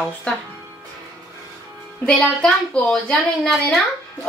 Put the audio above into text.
A gustar. Del Alcampo ya no hay nada de nada.